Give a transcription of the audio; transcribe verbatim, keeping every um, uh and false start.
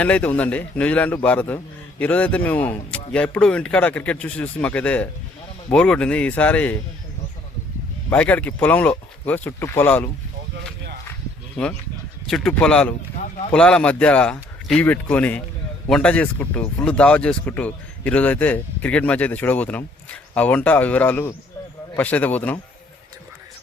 అయితే ఉందండి న్యూజిలాండ్ భారత్. ఈరోజు అయితే మేము ఇక ఎప్పుడు ఇంటికాడ క్రికెట్ చూసి చూసి మాకైతే బోర్ కొట్టింది. ఈసారి బైకాడికి పొలంలో, ఇగో చుట్టూ పొలాలు, ఇగో చుట్టూ పొలాలు, పొలాల మధ్య టీ పెట్టుకొని వంట చేసుకుంటూ ఫుల్ దావత్ చేసుకుంటూ ఈరోజు అయితే క్రికెట్ మ్యాచ్ అయితే చూడబోతున్నాం. ఆ వంట, ఆ వివరాలు ఫస్ట్ అయితే పోతున్నాం.